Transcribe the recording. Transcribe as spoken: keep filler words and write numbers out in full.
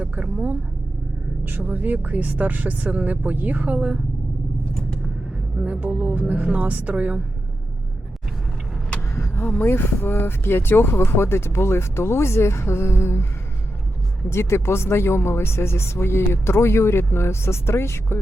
За кермом. Чоловік і старший син не поїхали, не було в них настрою. А ми в, в п'ятьох, виходить, були в Тулузі. Е, Діти познайомилися зі своєю троюрідною сестричкою.